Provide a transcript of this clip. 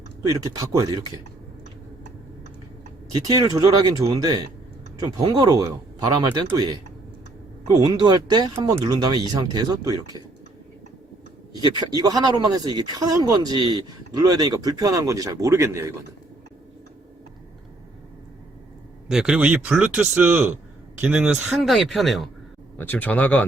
또 이렇게 바꿔야 돼. 이렇게 디테일을 조절하긴 좋은데 좀 번거로워요. 바람 할 땐 또 얘. 그리고 온도 할 때 한번 누른 다음에 이 상태에서 또 이렇게. 이거 하나로만 해서 이게 편한 건지 눌러야 되니까 불편한 건지 잘 모르겠네요, 이거는. 네, 그리고 이 블루투스 기능은 상당히 편해요. 지금 전화가